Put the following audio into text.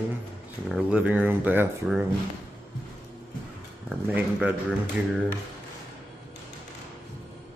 It's in our living room, bathroom, our main bedroom here.